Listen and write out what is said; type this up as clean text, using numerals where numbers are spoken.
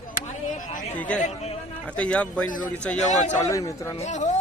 ठीक आहे. आता या बैलजोडीचा व्यवहार चालू आहे मित्रांनो.